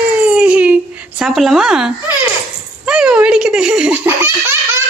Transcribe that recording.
சாப்பிடலாமா? ஐயோ, வெடிக்குது.